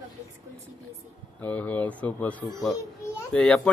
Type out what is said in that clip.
Public school, CBSE. ஓஹோ, super super. சரி, எப்போ?